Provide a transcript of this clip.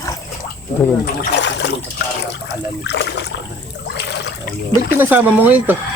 Ganun. Ba't pinasama mo ngayon to?